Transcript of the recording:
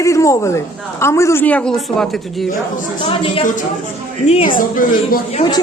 Відмовили. А ми повинні як голосувати тоді? Ні.